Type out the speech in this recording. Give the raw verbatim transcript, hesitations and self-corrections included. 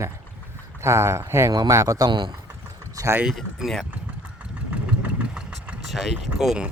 นะ ถ้าแห้งมากๆก็ต้อง ใช้เนี่ย ใช้โก้ง